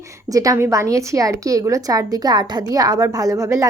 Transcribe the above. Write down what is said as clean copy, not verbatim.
যেটা আমি বানিয়েছি আর কি, এগুলো চারদিকে আঠা দিয়ে আবার ভালোভাবে।